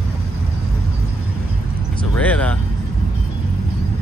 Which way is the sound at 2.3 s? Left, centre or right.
Centre.